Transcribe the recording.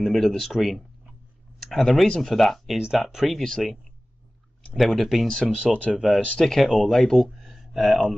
In the middle of the screen. And the reason for that is that previously there would have been some sort of sticker or label on